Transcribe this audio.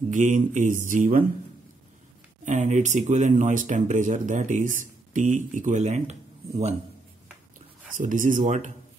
Gain is G1 and its equivalent noise temperature, that is T equivalent 1. So this is what